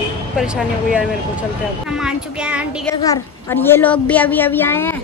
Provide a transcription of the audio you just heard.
परेशानी हो गई यार मेरे को, चलते हैं। हम आ चुके हैं आंटी के घर और ये लोग भी अभी अभी आए हैं।